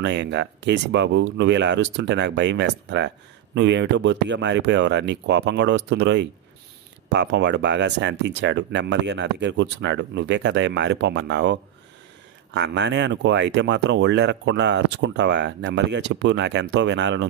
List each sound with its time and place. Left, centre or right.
0.0 s speech: right